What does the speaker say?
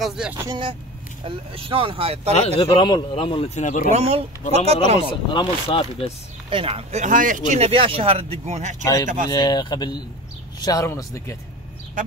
قصدي احكي لنا شلون هاي الطريقة. هذا برمل، رمل ندفنها بالرمل. رمل فقط، رمل صافي بس. اي نعم. هاي احكي لنا بيا شهر تدقونها، احكي لنا التفاصيل. قبل شهر ونص دقيتها.